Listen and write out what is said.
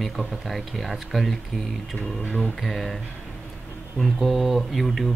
को पता है कि आजकल की जो लोग हैं उनको यूट्यूब।